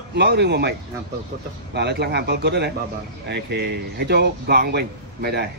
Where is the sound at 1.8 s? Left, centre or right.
Right.